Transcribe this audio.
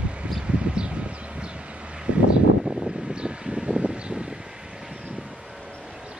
(no speech)